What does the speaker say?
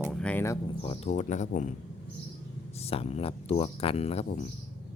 ให้นะผมขอโทษนะครับผม สำหรับตัวกันนะครับผม